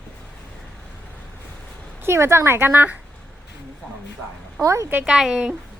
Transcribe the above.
ขี่มาจากไหนกันนะ โอ้ยใกล้ๆเอง